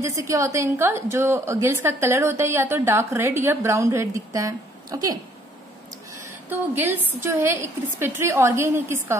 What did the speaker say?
जैसे क्या होता है, इनका जो गिल्स का कलर होता है या तो डार्क रेड या ब्राउन रेड दिखता है। ओके, तो गिल्स जो है एक रिस्पिरेटरी ऑर्गन है किसका?